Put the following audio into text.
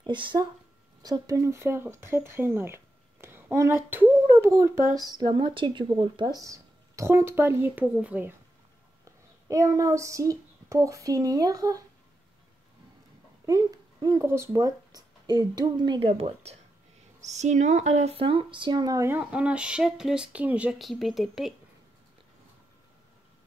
Et ça, ça peut nous faire très très mal. On a tout le Brawl Pass, la moitié du Brawl Pass, 30 paliers pour ouvrir. Et on a aussi, pour finir, une grosse boîte et double méga boîte. Sinon, à la fin, si on n'a rien, on achète le skin Jackie BTP.